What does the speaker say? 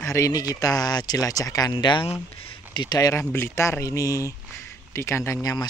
Hari ini kita jelajah kandang di daerah Blitar. Ini di kandangnya Mas.